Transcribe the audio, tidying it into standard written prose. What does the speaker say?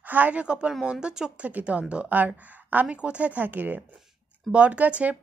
হায় রে কপাল মন্দ, চোখ থাকিতে অন্ধ, আর আমি কোথায় থাকি রে? বটগাছের।